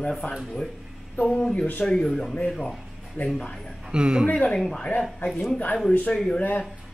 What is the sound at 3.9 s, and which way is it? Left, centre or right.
Speech, centre.